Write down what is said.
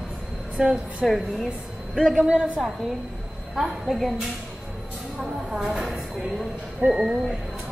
Self-service. Lagyan mo na lang sa akin. Ha? Lagyan mo. Tama ka. School. Oo.